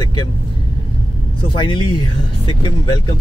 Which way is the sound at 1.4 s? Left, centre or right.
Left.